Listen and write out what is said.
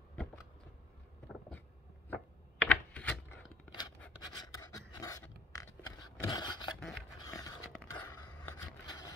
(no speech)